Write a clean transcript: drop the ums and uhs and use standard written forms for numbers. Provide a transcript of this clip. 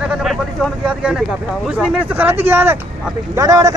කරනකොට පොලිසිය ඔහොම ගියාද කියන්නේ? මුස්ලිම් මිනිස්සු කරද්දි ගියාද? අපි ගඩ වැඩ.